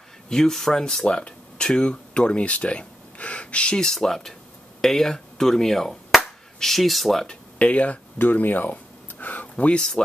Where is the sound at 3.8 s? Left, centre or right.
Centre.